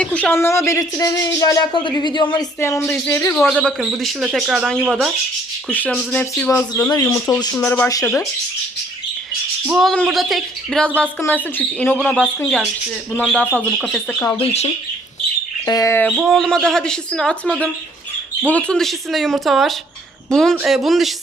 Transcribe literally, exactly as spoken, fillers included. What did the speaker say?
Kuş anlama belirtileriyle alakalı da bir videom var. İsteyen onu da izleyebilir. Bu arada bakın, bu dişim de tekrardan yuvada. Kuşlarımızın hepsi yuva hazırlanır. Yumurta oluşumları başladı. Bu oğlum burada tek, biraz baskınlaşsın çünkü İno buna baskın gelmişti. Bundan daha fazla bu kafeste kaldığı için. Ee, bu oğluma daha dişisini atmadım. Bulut'un dişisinde yumurta var. Bunun, e, bunun dişisi